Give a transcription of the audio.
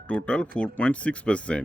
Total 4.6%।